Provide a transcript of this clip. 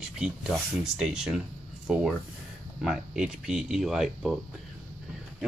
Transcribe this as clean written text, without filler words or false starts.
HP docking station for my HP EliteBook.